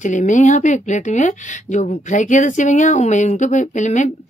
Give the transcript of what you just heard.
चलिए मैं यहाँ पे एक प्लेट में जो फ्राई किया था सेवइयाँ, मैं उनको पहले मैं।